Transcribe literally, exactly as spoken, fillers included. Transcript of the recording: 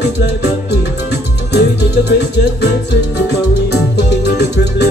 Fly back queen. Maybe take a quick jet flight straight to Paris, hooking with the Kremlin.